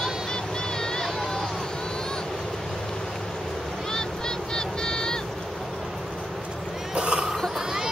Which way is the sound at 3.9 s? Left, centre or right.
Left.